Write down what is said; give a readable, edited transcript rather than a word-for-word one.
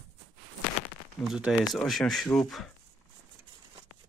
No tutaj jest 8 śrub.